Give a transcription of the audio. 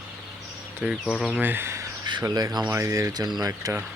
তো এই গরমে আসলে খামারিদের জন্য একটা।